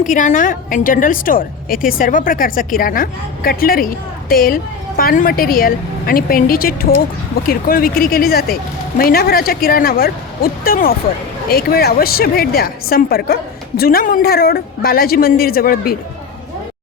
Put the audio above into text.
Kirana and general store येथे सर्व प्रकारचा किराणा, कटलरी, तेल, पान मटेरियल आणि पेंडीचे ठोक व किरकोळ विक्री केली जाते. महिनाभराच्या किराणावर उत्तम ऑफर. एक वेळ अवश्य भेट द्या. संपर्क: जुना मोंढा रोड, बालाजी मंदिर जवळ, बीड.